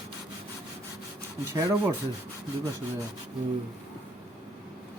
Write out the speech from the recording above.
Shadow পড়ছে দুই পাশে। হুম।